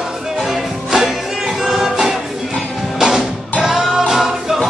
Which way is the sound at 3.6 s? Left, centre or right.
Centre.